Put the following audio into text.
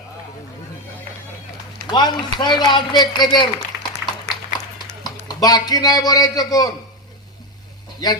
One side Ajbe कदर, बाकी नाही बोलायचं कोण. या.